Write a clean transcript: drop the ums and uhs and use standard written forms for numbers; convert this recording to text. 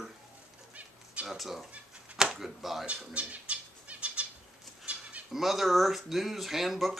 That's a good buy for me. The Mother Earth News Handbook.